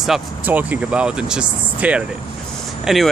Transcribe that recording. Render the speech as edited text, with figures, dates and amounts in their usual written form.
Stop talking about and just stare at it. Anyway.